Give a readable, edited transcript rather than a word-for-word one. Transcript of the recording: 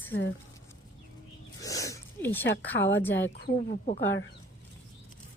এই শাক খাওয়া যায়, খুব উপকার।